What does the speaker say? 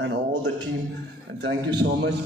And all the team, and thank you so much.